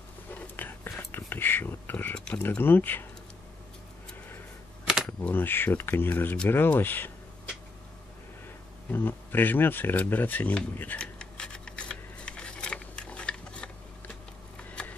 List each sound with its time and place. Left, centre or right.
0.3 s whispering: left
2.1 s a sound: centre
2.4 s speech: left
4.9 s computer keyboard: centre
5.3 s speech: left
8.9 s speech: left
11.0 s a sound: centre